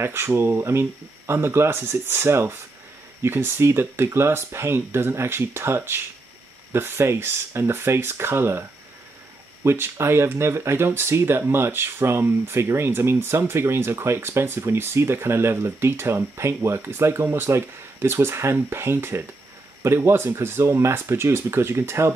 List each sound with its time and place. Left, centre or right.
0.0 s speech: right